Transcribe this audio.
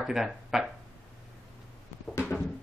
To you then. Bye.